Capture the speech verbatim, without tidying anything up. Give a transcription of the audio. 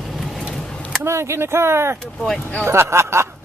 Come on, get in the car. Good boy. Oh.